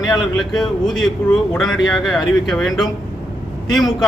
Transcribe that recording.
பணியாளர்களுக்கு ஊதிய குழு உடனடியாக அறிவிக்க வேண்டும். திமுக.